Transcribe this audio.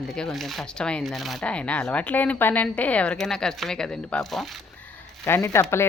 అందుకే కొంచెం కష్టమైందనమాట. అయినా అలవాట్లేని పని అంటే ఎవరికైనా కష్టమే కదండి పాపం, కానీ తప్పలేదు.